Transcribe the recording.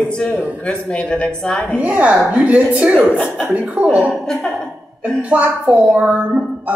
You too. Chris made it exciting. Yeah, you did too. It's pretty cool. Platform.